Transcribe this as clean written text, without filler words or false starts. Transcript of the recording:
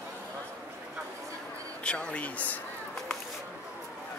Charlie's.